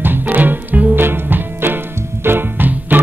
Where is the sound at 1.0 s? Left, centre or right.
Right.